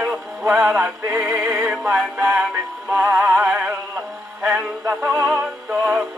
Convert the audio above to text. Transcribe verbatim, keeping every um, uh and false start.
Where I see my mammy smile, tender thought.